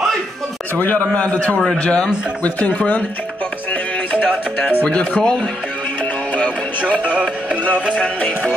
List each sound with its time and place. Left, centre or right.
0.7 s a man's voice: left
2.4 s speech: left
4.1 s a man's voice: left
6.3 s music: left